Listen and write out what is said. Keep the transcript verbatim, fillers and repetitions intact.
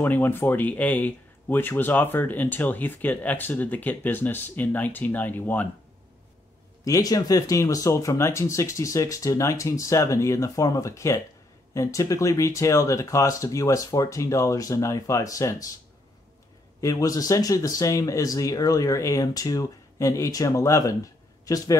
twenty-one forty A, which was offered until Heathkit exited the kit business in nineteen ninety-one. The H M fifteen was sold from nineteen sixty-six to nineteen seventy in the form of a kit, and typically retailed at a cost of U S fourteen dollars and ninety-five cents. It was essentially the same as the earlier A M two and H M eleven, just